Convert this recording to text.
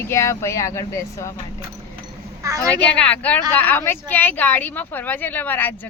ગયા ભાઈ આગળ બેસવા માટે. હવે ક્યાંક આગળ અમે ક્યાંય ગાડીમાં ફરવા જઈએ એટલે અમારે આ જ.